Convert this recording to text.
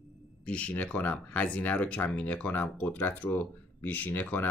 بیشینه کنم، هزینه رو کمینه کنم، قدرت رو بیشینه کنم.